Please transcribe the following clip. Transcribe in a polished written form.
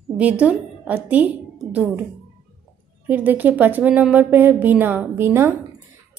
विदुर अति दूर। फिर देखिए पांचवें नंबर पे है बिना। बिना।